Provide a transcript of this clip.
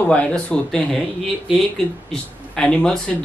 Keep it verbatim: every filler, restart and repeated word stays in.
Virus होते हैं ये एक एनिमल से।